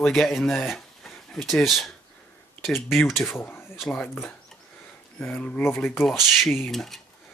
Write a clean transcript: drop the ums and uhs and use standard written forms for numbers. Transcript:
We're getting there. It is beautiful. It's like a lovely gloss sheen.